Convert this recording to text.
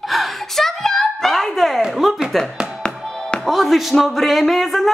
Sofija, opet! Ajde, lupite. Odlično, vreme je za